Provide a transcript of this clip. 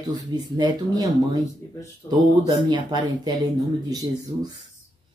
Os bisnetos, minha mãe, toda a minha parentela em nome de Jesus.